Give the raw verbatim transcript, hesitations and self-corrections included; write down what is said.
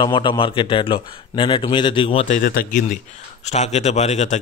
Tomato market యార్డ్లో నిన్నటి మీద దిగుమతి అయితే తగ్గింది. స్టాక్ అయితే భారీగా తగ్గింది.